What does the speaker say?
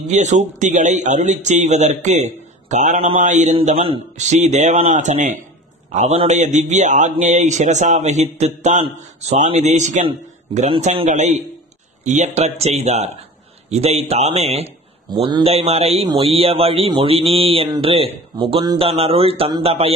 திவ்ய சூக்திகளை அருளிச் செய்வதற்கு காரணமாயிருந்தவன் ஸ்ரீ தேவநாதனே. அவனுடைய திவ்ய ஆக்ஞையை சிரசா வகித்துத்தான் சுவாமி தேசிகன் கிரந்தங்களை இயற்றச் செய்தார். இதை தாமே முந்தைமறை மொய்ய வழி மொழிநீ என்று முகுந்தனருள் தந்த.